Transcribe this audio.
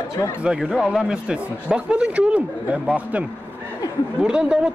Çok güzel görünüyor. Allah mesut etsin. Bakmadın ki oğlum. Ben baktım. Buradan damat.